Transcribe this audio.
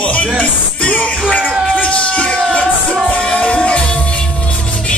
Understand and appreciate what's about.